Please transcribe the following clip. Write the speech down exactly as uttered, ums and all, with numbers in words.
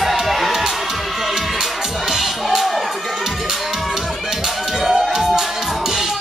We all go throw a party in the backside. Come along, get together, we can hang on it. Let it bang, bang, speed it up, put some James on.